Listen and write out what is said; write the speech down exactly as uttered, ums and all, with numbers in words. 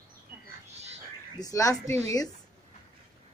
This last team is.